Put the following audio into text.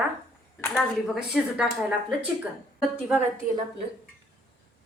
लागली बघा शिजू टाकायला आपलं चिकन. ती बघा तेल आपलं.